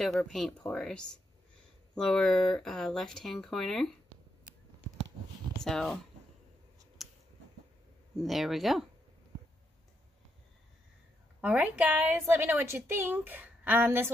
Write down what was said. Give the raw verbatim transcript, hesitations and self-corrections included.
Over paint pours. Lower uh, left-hand corner. So there we go. All right, guys, let me know what you think. Um, this